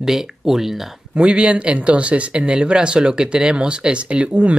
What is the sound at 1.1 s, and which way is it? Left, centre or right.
Speech, right.